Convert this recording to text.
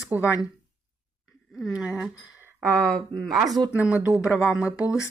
Азотними добривами по.